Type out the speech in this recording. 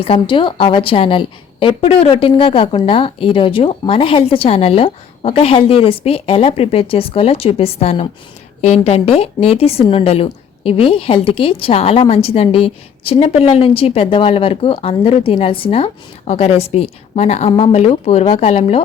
Welcome to our channel. ఎప్పుడూ రొటీన్గా కాకుండా ఈరోజు మన హెల్త్ ఛానల్లో ఒక హెల్తీ రెసిపీ ఎలా ప్రిపేర్ చేసుకోవాలో చూపిస్తాను. ఏంటంటే నేతి సున్నుండలు. ఇవి హెల్త్కి చాలా మంచిదండి. చిన్నపిల్లల నుంచి పెద్దవాళ్ళ వరకు అందరూ తినాల్సిన ఒక రెసిపీ. మన అమ్మమ్మలు పూర్వకాలంలో